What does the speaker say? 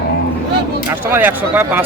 Customer 100 কয়, 5।